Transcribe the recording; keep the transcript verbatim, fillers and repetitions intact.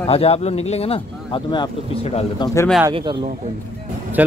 आज आप लोग निकलेंगे ना? हाँ तो मैं आपको पीछे डाल देता हूँ, फिर मैं आगे कर लूँगा, कोई नहीं। चलो।